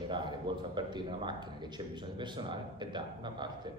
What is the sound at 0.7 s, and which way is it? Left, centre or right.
A man's voice, centre.